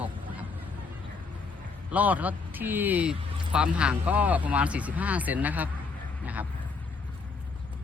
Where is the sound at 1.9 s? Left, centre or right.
Centre.